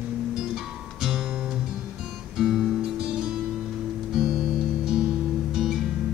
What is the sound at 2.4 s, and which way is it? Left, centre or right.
Music, centre.